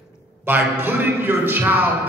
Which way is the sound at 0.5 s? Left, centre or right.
Right.